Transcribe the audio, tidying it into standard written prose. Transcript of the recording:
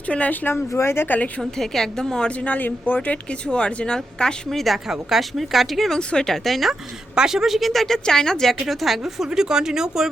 চলে আসলাম রুয়াইদা কালেকশন থেকে, একদম অরিজিনাল ইম্পোর্টেড কিছু অরিজিনাল কাশ্মীরি দেখাবো, কাশ্মীর কাটিং এবং সোয়েটার, তাই না? পাশাপাশি কিন্তু একটা চায়না জ্যাকেটও থাকবে। Full video continue করব।